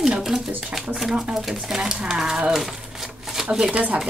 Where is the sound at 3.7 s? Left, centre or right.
Right.